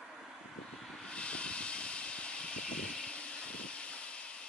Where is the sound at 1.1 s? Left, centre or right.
Left.